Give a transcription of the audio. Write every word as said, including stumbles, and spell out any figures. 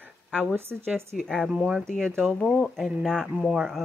I would suggest you add more of the adobo and not more of.